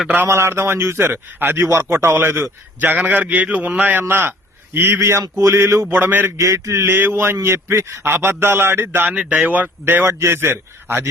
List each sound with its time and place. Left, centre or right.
0.3 s a man's voice: right
5.9 s a man's voice: right
6.3 s a man's voice: right
9.1 s a man's voice: centre; by 11.1 s right